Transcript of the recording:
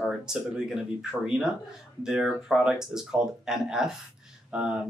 Are typically going to be Purina. Their product is called NF.